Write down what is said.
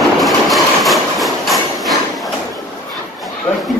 Thank you.